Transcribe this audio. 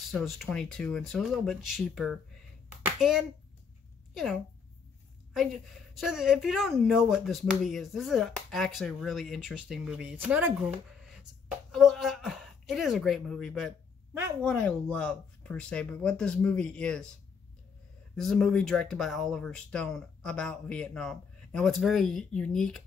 So it's 22, and so it's a little bit cheaper. And, you know, so if you don't know what this movie is, this is actually a really interesting movie. It's not a well, it is a great movie, but not one I love per se. But what this movie is, this is a movie directed by Oliver Stone about Vietnam. Now, what's very unique